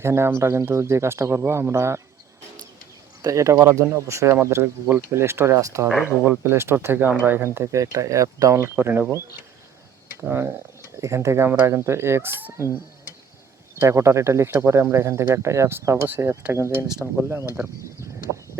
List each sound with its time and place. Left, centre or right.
0.0 s speech: right
3.2 s speech: right
10.2 s speech: right
13.7 s speech: right
16.0 s speech: right
16.5 s speech: right